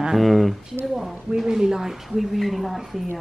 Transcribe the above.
Do you know what? We really like the.